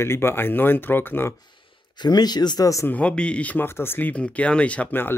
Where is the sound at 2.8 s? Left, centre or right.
Centre.